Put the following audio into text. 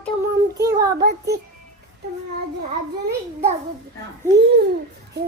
ममती बाबाची तुम्हाला अजून एक दाखवते.